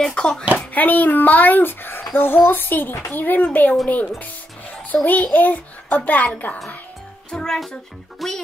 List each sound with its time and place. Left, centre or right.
0.1 s speech: centre
0.6 s a child's voice: left
3.8 s speech: left
5.0 s a child's voice: left
7.2 s music: centre
8.2 s speech: centre